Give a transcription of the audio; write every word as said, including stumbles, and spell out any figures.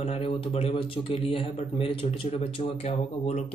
बना रहे हो वो तो बड़े बच्चों के लिए है, बट मेरे छोटे छोटे बच्चों का क्या होगा, वो लोग।